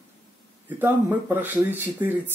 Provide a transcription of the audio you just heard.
И там мы прошли 4